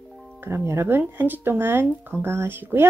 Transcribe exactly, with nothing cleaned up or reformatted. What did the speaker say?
그럼 여러분 한 주 동안 건강하시고요.